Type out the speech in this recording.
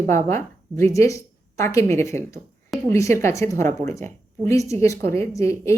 বাবা ব্রিজেশ তাকে মেরে ফেলতো। পুলিশের কাছে ধরা পড়ে যায়। পুলিশ জিজ্ঞেস করে যে এই